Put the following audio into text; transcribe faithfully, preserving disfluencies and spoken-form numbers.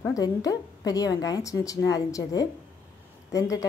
அப்புறம் ரெண்டு பெரிய வெங்காயம் சின்ன சின்ன அரிஞ்சது, ரெண்டு.